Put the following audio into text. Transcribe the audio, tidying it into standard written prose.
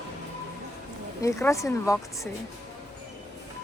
І якраз він в акції.